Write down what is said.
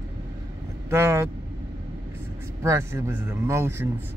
A thug is expressive his emotions.